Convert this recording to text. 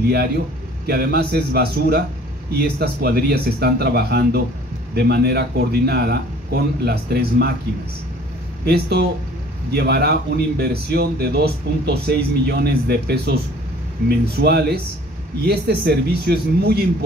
Que además es basura, y estas cuadrillas están trabajando de manera coordinada con las tres máquinas. Esto llevará una inversión de 2.6 millones de pesos mensuales y este servicio es muy importante.